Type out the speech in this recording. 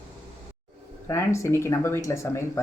Friends, இன்றைக்கி நம்ம வீட்டில் சமையல்.